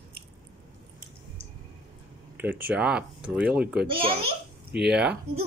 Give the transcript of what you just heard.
Good job. Really good job. Really? Yeah.